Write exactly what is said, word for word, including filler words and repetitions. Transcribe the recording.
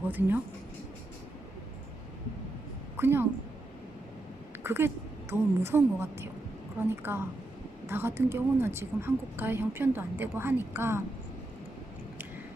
거든요. 그냥 그게 더 무서운 것 같아요. 그러니까 나 같은 경우는 지금 한국 갈 형편도 안 되고 하니까.